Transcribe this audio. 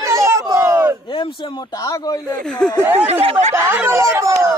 M से मोटा गइले।